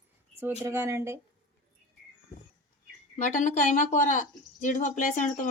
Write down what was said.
చూద్దరుగానండి. Mutton కైమా కూర జీడిపప్పులు వేసి వండుతాం.